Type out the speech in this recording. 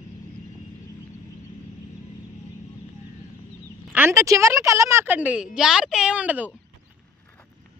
అంత చివర్లకు వెళ్ళమాకండి, జారితే ఏముండదు.